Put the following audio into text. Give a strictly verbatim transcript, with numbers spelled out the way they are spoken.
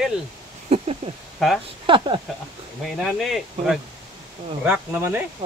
Ha? May inani, murag rock naman eh.